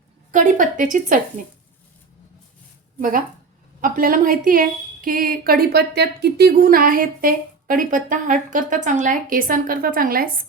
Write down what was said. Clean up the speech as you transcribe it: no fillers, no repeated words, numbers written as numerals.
कढीपत्त्याची चटणी. बघा, आपल्याला माहिती आहे की कढीपत्त्यात किती गुण आहेत ते. कढीपत्ता हार्टकरता चांगला आहे, केसांकरता चांगला आहे.